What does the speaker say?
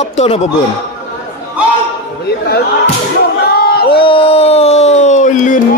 10-9 អូយលឿន។